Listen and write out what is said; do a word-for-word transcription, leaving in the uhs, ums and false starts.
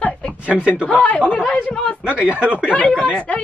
三味線とか。はい、お願いします。なんかやろうよ、なんかね。やり